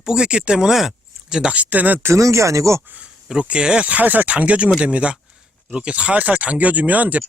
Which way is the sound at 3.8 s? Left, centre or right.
Right.